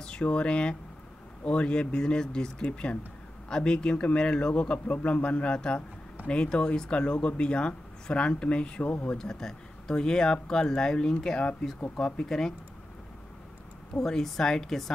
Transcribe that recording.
Show हो रहे हैं और ये बिजनेस डिस्क्रिप्शन। अभी क्योंकि मेरे लोगो का प्रॉब्लम बन रहा था, नहीं तो इसका लोगो भी यहाँ फ्रंट में शो हो जाता है। तो ये आपका लाइव लिंक है, आप इसको कॉपी करें और इस साइट के साथ।